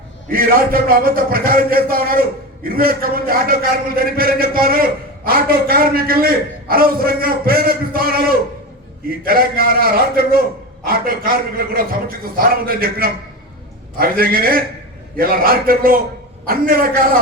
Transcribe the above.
ఈ రాష్ట్రంలో అబద్ధ ప్రచారం చేస్తా ఉన్నారు. 21 మంది ఆటో కార్మికులు చనిపోయారని చెప్తారు. ఆటో కార్మికుల్ని అనవసరంగా ప్రేరేపిస్తా ఉన్నారు. ఈ తెలంగాణ రాష్ట్రంలో ఆటో కార్మికులకు కూడా సముచిత స్థానం ఉందని చెప్పినాం. ఆ విధంగానే ఇలా రాష్ట్రంలో అన్ని రకాల.